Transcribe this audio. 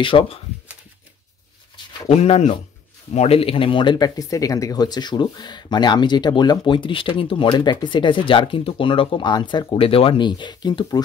এসব অন্যান্য মডেল, এখানে model practice set এখান থেকে হচ্ছে শুরু। মানে আমি যেটা বললাম 35টা কিন্তু model practice set আছে, যার কিন্তু কোনো রকম আনসার করে দেওয়া নেই, কিন্তু।